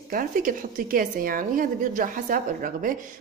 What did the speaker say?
فيك تحطي كاسة، يعني هذا بيرجع حسب الرغبة.